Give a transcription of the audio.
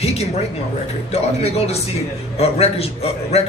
He can break my record. The ultimate goal to see records.